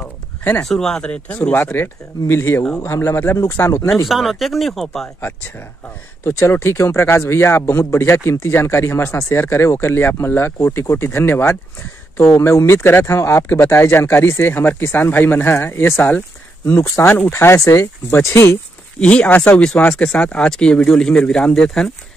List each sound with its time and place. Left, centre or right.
0.0 s a sound: left
0.7 s speech: centre
1.3 s speech: left
4.1 s speech: centre
6.2 s speech: left
12.4 s speech: left
13.5 s speech: left
16.9 s speech: left
17.6 s speech: left
18.9 s speech: centre